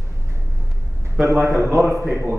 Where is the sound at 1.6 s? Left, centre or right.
Right.